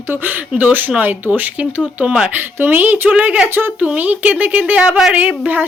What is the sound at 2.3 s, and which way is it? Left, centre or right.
A woman's voice, right.